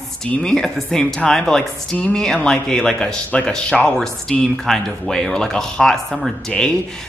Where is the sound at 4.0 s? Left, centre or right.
Centre.